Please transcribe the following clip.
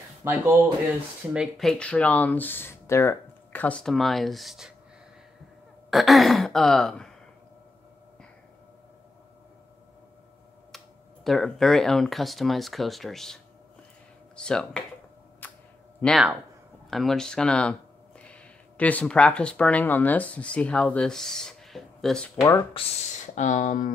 My goal is to make Patreons their customized their very own customized coasters. So now I'm just gonna do some practice burning on this and see how this works.